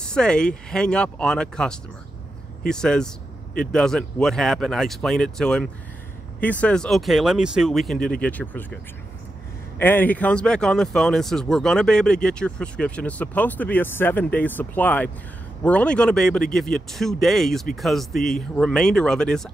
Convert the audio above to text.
Say hang up on a customer? He says, it doesn't. What happened? I explained it to him. He says, okay, let me see what we can do to get your prescription. And he comes back on the phone and says, we're going to be able to get your prescription. It's supposed to be a 7-day supply. We're only going to be able to give you 2 days because the remainder of it is